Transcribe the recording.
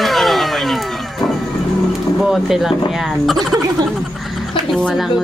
Anong amoy nito? Bote lang yan. Walang